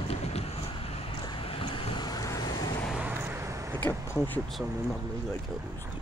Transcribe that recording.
I got punctured something in my leg like I always do.